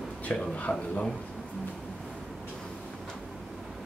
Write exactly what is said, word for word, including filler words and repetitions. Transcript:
Check on the heart and lung.